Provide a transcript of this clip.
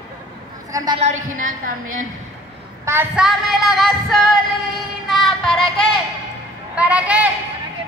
Vamos a cantar la original también. Pásame la gasolina, ¿para qué? ¿Para qué?